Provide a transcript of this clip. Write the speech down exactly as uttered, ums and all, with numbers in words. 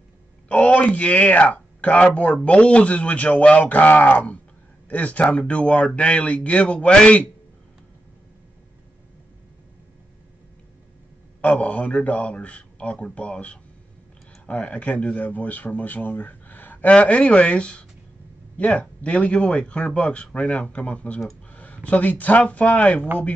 Oh, yeah. Cardboard Moses with your welcome. It's time to do our daily giveaway of a hundred dollars. Awkward pause. All right, I can't do that voice for much longer. Uh, anyways, yeah, daily giveaway, hundred bucks right now. Come on, let's go. So the top five will be